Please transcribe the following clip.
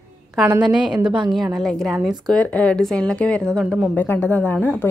കാണാൻ തന്നെ എന്ത് ഭംഗിയാണല്ലേ. Granny square ഡിസൈനിലൊക്കെ വരുന്നതുണ്ട്. മുമ്പേ കണ്ടത് അതാണ്. അപ്പോൾ